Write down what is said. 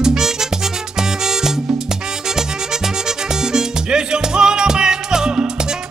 Yo hice un juramento.